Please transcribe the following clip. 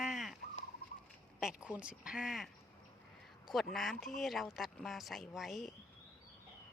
8 คูณ 15 ขวดน้ำที่เราตัดมาใส่ไว้